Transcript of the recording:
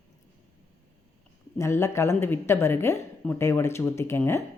நல்லா கலந்து விட்ட பிறகு முட்டையை உடச்சி ஊற்றிக்கங்க.